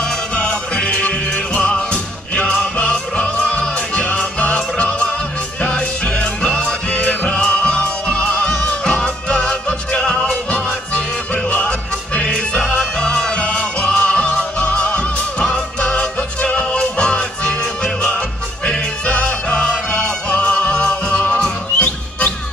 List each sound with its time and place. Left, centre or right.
0.0 s music: centre